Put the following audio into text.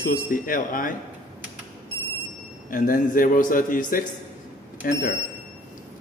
Choose the LI and then 036, enter.